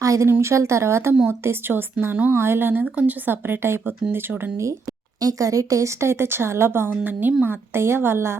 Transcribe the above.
5 నిమిషాల తర్వాత మూత తీసి చూస్తున్నాను. ఆయిల్ అనేది కొంచెం సపరేట్ అయిపోతుంది చూడండి. ఈ కర్రీ టేస్ట్ అయితే చాలా బాగుందండి. మా అత్తయ్య వాళ్ళ